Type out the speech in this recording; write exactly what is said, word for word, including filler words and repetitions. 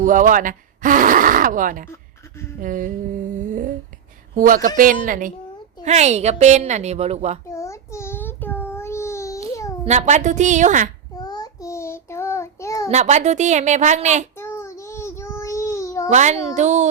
หัวบ่นะฮ่าบ่นะ เออ หัวก็เป็นอันนี้ ให้ก็เป็นอันนี้บ่ลูกบ่ นับ one two three อยู่ห่ะ นับ one two three ให้แม่พังแน่ one two.